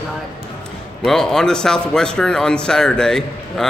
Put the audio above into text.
Well, on to Southwestern on Saturday.